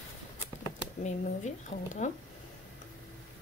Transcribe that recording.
Let me move you. Hold on.